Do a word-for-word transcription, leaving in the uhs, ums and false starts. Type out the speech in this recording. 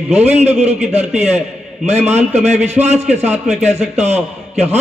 गोविंद गुरु की धरती है। मैं मानता, मैं विश्वास के साथ में कह सकता हूं कि।